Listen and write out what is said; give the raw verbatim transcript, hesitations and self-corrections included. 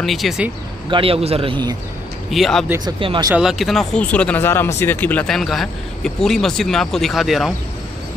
नीचे से गाड़ियाँ गुजर रही हैं। ये आप देख सकते हैं माशाअल्लाह कितना खूबसूरत नज़ारा मस्जिद क़िबलतैन का है। ये पूरी मस्जिद मैं आपको दिखा दे रहा हूँ।